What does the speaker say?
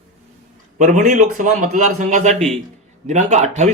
परभणी लोकसभा मतदारसंघासाठी दिनांक 28.